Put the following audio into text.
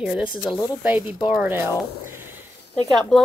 Here, this is a little baby barred owl. They got blown.